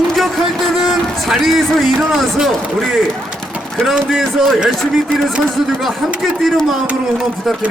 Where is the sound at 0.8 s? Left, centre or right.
Centre.